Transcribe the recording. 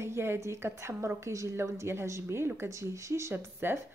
هي هذه كتحمر وكيجي اللون ديالها جميل وكتجي هشيشه بزاف.